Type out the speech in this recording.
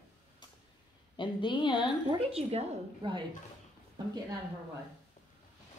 And then... Where did you go? Right. I'm getting out of her way.